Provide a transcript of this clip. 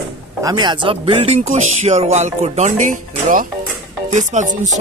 हामी आज बिल्डिङको सियर वालको डन्डी र त्यसमा जुन।